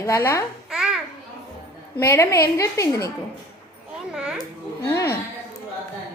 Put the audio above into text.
ఇవాళ మేడం ఏం చెప్పింది నీకు?